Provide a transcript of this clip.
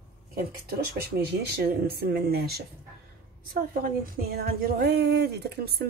كنكثروش باش ما يجينيش المسمن ناشف. صافي غادي نثني، أنا غنديرو عادي داك المسمن.